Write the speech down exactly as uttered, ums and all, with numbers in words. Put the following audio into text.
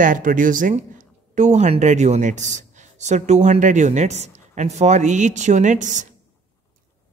They are producing two hundred units. So two hundred units, and for each units.